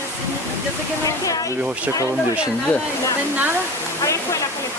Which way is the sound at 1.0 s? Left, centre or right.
Left.